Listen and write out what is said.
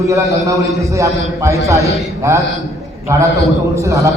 गेला गगनावर, तसं आपल्याला पाहायचं आहे. ह्या झाडाचा वटवृक्ष झाला.